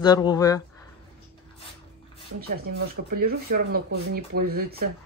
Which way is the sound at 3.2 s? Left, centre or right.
Right.